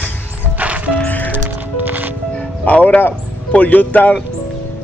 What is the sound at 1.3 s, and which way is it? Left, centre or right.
Music, right.